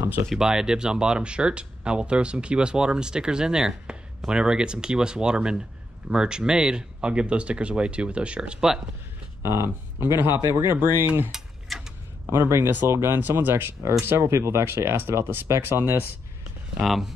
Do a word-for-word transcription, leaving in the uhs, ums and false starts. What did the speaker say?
Um, so if you buy a Dibs on Bottom shirt, I will throw some Key West Waterman stickers in there. And whenever I get some Key West Waterman merch made, I'll give those stickers away too with those shirts. But um, I'm gonna hop in. We're gonna bring, I'm gonna bring this little gun. Someone's actually, or several people have actually asked about the specs on this. Um,